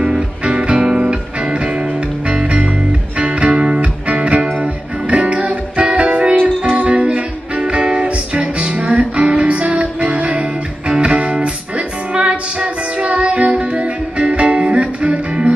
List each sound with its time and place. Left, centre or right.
0.0 s music: right
3.2 s music: right